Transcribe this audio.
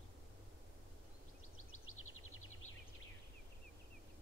(no speech)